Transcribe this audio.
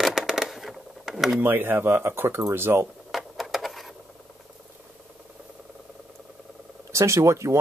we might have a quicker result. Essentially what you want